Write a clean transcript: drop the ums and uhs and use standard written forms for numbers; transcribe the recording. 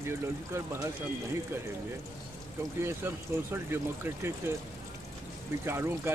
Ideological बहस हम नहीं करेंगे, क्योंकि ये सब सोशल डेमोक्रेटिक विचारों का।